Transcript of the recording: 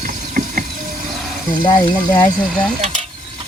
ডাল মধ্যে আসে যায়।